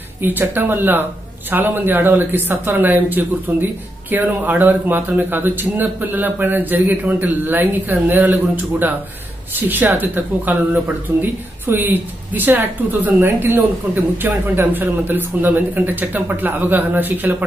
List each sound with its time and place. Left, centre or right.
0.2 s speech: right